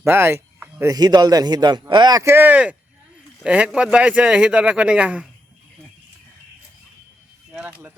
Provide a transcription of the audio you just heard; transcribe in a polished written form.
ভাই হিদল দেন, হিদল। এ আকে হেকমত ভাইছে হিদল রাখবেন।